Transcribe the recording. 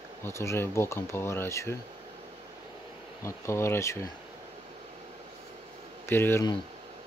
Вот уже боком поворачиваю. Вот поворачиваю. Перевернул.